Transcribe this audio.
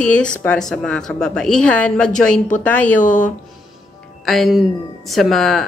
Para sa mga kababaihan, mag-join po tayo. And sa mga